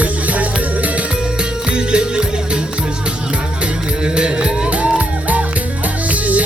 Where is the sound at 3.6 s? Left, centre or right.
Right.